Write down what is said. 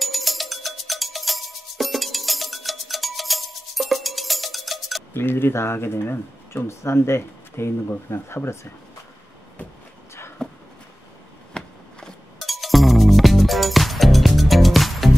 일일이 다 하게 되면 좀 싼데 돼 있는 걸 그냥 사버렸어요. 자.